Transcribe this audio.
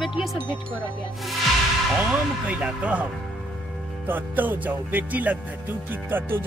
बेटिए से भेंट करऽ के। हम कैला कहब कतौ जाउ बेटी लग भेटू कि कतौ।